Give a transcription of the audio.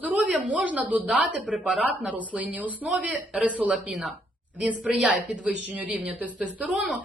Здоров'я можна додати препарат на рослинній основі ресолапіна. Він сприяє підвищенню рівня тестостерону.